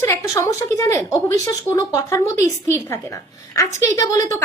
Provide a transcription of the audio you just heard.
একটা সমস্যা কি জানেন, অপু বিশ্বাস কোনো কথার মধ্যে স্থির থাকে না। আজকে এটা বলে তো।